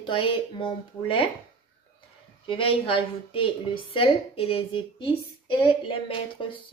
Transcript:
Nettoyer mon poulet. Je vais y rajouter le sel et les épices et les mettre.